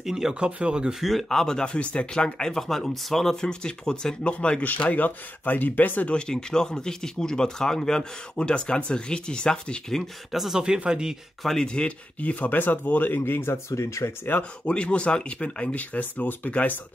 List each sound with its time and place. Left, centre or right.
0.0 s speech: centre
0.5 s speech: right
1.0 s speech: centre; by 4.6 s left
4.6 s speech: left
6.0 s speech: centre
10.3 s speech: centre
10.8 s speech: centre
11.4 s speech: centre
12.2 s speech: left
14.6 s speech: left